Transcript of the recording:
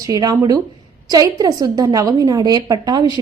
శ్రీరాముడు చైత్ర శుద్ధ నవమి నాడే పట్టాభిషేకం.